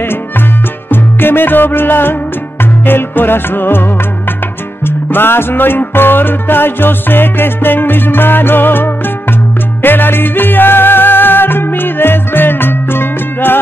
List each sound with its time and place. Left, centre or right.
0.8 s music: left
4.8 s music: left